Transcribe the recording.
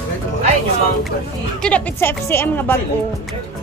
Ay, Ito dapit sa FCM nga bag-o.